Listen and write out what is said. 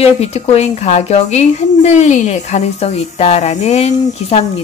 비트코인 가격이 흔들릴 가능성이 있다라는 기사입니다.